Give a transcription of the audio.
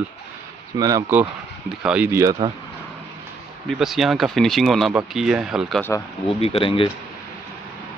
मैंने आपको दिखाई दिया था। अभी बस यहाँ का फिनिशिंग होना बाकी है हल्का सा, वो भी करेंगे।